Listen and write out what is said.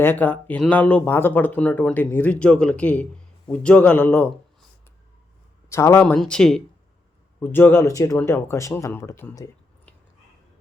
లేక ఎన్నాళ్ళు బాధపడుతున్నటువంటి నిరుద్యోగులకి ఉద్యోగాలలో చాలా మంచి ఉద్యోగాలు వచ్చేటువంటి అవకాశం కనబడుతుంది.